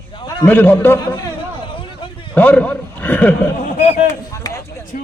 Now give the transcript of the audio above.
মেজো ধর তো, ধর।